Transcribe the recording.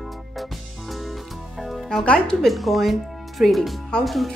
Now, guide to Bitcoin trading, how to